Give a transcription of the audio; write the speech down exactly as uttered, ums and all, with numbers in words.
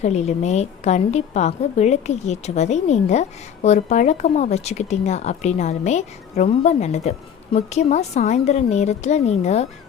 களிலுமே கண்டிப்பாக விளக்கு ஏற்றுவதை நீங்கள் ஒரு பழக்கமாக வச்சுக்கிட்டீங்க அப்படின்னாலுமே ரொம்ப நல்லது. முக்கியமாக சாயந்தர நேரத்தில் நீங்கள்.